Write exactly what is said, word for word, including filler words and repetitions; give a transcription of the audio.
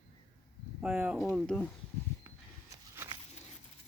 Bayağı oldu.